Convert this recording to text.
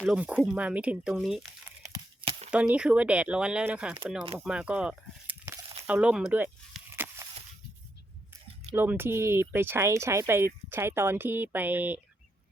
ลมคุมมาไม่ถึงตรงนี้ ตอนนี้คือว่าแดดร้อนแล้วนะคะประนอมออกมาก็ เอาร่มมาด้วย ร่มที่ไปใช้ตอนที่ไป